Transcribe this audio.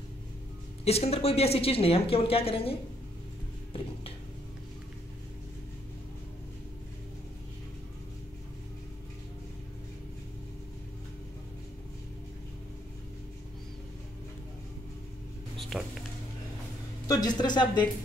इसके अंदर कोई भी ऐसी चीज नहीं है, हम केवल क्या करेंगे, प्रिंट। स्टार्ट। तो जिस तरह से आप देख